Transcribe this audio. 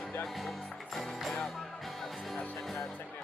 Der gebumst ist. Ja, er zeigt mir.